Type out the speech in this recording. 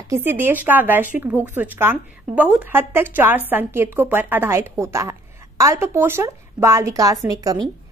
किसी देश का वैश्विक भूख सूचकांक बहुत हद तक चार संकेतकों पर आधारित होता है: अल्पपोषण, बाल विकास में कमी,